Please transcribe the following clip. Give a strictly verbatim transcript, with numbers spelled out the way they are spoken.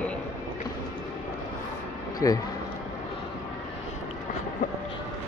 Okay.